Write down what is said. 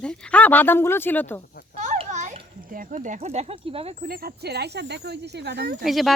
হ্যাঁ, বাদামগুলো ছিল তো। দেখো দেখো দেখো কিভাবে খুলে খাচ্ছে রাইসা, দেখো ওই যে সেই বাদামটা। এই যে।